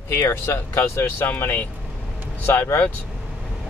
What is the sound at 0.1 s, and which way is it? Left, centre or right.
Speech, left.